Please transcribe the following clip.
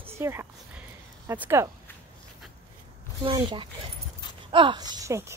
It's your house. Let's go. Come on, Jack. Oh, shake.